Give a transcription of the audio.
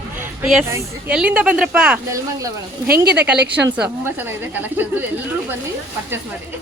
S, ಎಲ್ಲಿಂದ ಬಂದ್ರಪ್ಪ? Nelamangala madam. ಹೆಂಗಿದೆ collections? ತುಂಬಾ ಚೆನ್ನಾಗಿದೆ ಕಲೆಕ್ಷನ್ಸ್. ಎಲ್ಲರೂ ಬನ್ನಿ, ಪರ್ಚೇಸ್ ಮಾಡಿ.